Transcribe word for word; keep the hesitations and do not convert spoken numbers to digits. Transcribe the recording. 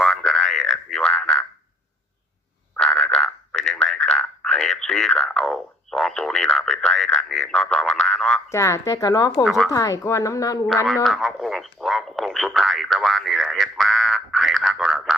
อนก็ได้ที่ว่านะ ถ้าแล้วก็เป็นยังไงก็ให้ FC ก็เอาสองตัวนี้ล่ะไปใส่กันนี่เนาะสาวนาเนาะ จ้าแต่ก็รอโค้งสุดท้ายก่อนน้ำเนาะลุงวันเนาะ แต่ว่าเขาโค้งเขาโค้งสุดท้ายแต่ว่านี่แหละเฮ็ดมาให้คักก็ละ.